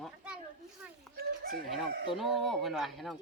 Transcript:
ซื้อให้น้องโตโน่เพิ่นว่าให้น้อง